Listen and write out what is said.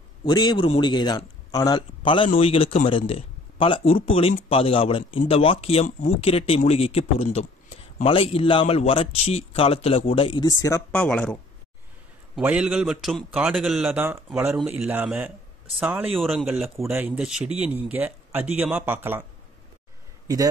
ஒரே ஒரு மூலிகை தான், ஆனால் பல நோய்களுக்கு மருந்து, பல உறுப்புகளின் பாதுகாவலன். இந்த வாக்கியம் மூக்கிரட்டை மூலிகைக்கு பொருந்தும். மழை இல்லாமல் வறட்சி காலத்தில் கூட இது சிறப்பாக வளரும். வயல்கள் மற்றும் காடுகளில் தான் வளரும்னு இல்லாமல் சாலையோரங்களில் கூட இந்த செடியை நீங்கள் அதிகமாக பார்க்கலாம். இதை